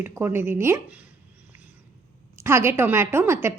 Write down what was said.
ಇಟ್ಕೊಂಡಿದ್ದೀನಿ. ಹಾಗೆ ಟೊಮ್ಯಾಟೊ ಮತ್ತು.